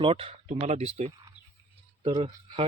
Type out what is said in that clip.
Plot तुम्हाला दिसतोय, तर हा.